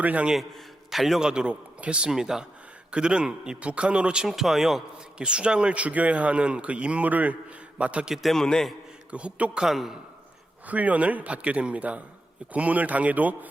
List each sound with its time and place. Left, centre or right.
0.0 s a man's voice: right
0.9 s a man's voice: centre
1.2 s a man's voice: right
2.0 s a man's voice: centre
2.9 s a man's voice: right
4.3 s a man's voice: centre
5.1 s a man's voice: right
7.8 s a man's voice: right
8.1 s a man's voice: centre
8.4 s a man's voice: centre
9.0 s a man's voice: right
9.6 s a man's voice: centre
10.7 s a man's voice: right